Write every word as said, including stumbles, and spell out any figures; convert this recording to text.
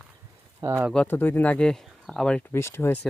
গত দুই দিন আগে আবার একটু বৃষ্টি হয়েছে।